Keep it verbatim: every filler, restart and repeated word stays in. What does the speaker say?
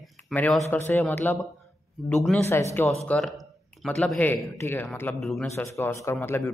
मेरे ऑस्कर से मतलब दुगने साइज़ के ऑस्कर मतलब है, ठीक है, मतलब दुगने साइज़ के ऑस्कर मतलब।